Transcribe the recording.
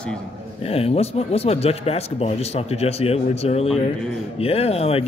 Season. Yeah, and what's about Dutch basketball? I just talked to Jesse Edwards earlier. Oh, you did? Yeah, like.